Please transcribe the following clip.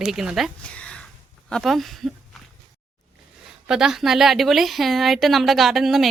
ആഗ്രഹിക്കുന്നത്. അപ്പം അതാ നല്ല അടിപൊളി ആയിട്ട് നമ്മുടെ ഗാർഡൻ ഒന്ന്.